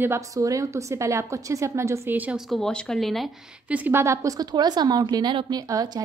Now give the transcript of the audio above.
जब आप सो रहे हो तो उससे पहले आपको अच्छे से अपना जो फेस है उसको वॉश कर लेना है। फिर उसके बाद आपको इसको थोड़ा सा अमाउंट लेना है और अपने चेहरे।